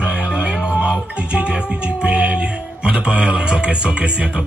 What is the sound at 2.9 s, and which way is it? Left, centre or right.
Music, right.